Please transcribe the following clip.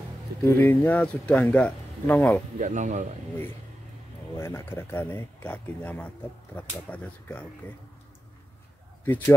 Durinya sudah enggak nongol. Enggak nongol, Pak. Wih. Oh, enak gerakannya, kakinya mantap, trap-trapannya juga oke. Dijual.